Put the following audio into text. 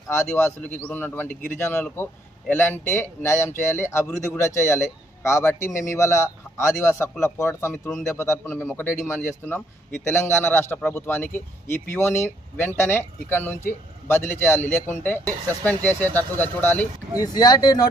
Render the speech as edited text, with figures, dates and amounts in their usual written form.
ఆదివాసులకి ఇక్కడ ఉన్నటువంటి గిరిజనులకు ఎలాంటి న్యాయం చేయాలి, అభివృద్ధి కూడా చేయాలి. కాబట్టి మేము ఇవాళ ఆదివాసీ హక్కుల పోరాట సమితి తుడుందెబ్బ తరపున మేము ఒకటే డిమాండ్ చేస్తున్నాం. ఈ తెలంగాణ రాష్ట్ర ప్రభుత్వానికి ఈ పిఓని వెంటనే ఇక్కడ నుంచి బదిలీ చేయాలి, లేకుంటే సస్పెండ్ చేసేటట్టుగా చూడాలి. ఈ సిఆర్టీ.